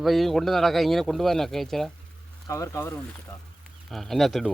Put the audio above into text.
അപ്പോൾ ഈ കൊണ്ട് നടക്കാൻ, ഇങ്ങനെ കൊണ്ടുപോകാനൊക്കെ ഇച്ചിരി കവർ ഉണ്ട് ചേട്ടാ. ആ, അതിനകത്തിടുവോ?